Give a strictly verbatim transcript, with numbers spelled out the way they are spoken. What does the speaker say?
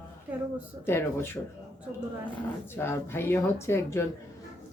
তেরো বছর। তেরো বছর। চোদ্দ রানিং। আচ্ছা, আর ভাইয়া হচ্ছে একজন।